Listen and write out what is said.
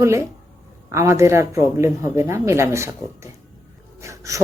হলে আমাদের আর প্রবলেম হবে না মেলামেশা করতে।